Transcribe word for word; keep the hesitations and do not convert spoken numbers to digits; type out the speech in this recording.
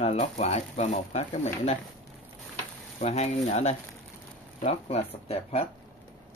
Là lót vải và một phát cái miệng đây và hai ngăn nhỏ đây, lót là sạch đẹp hết.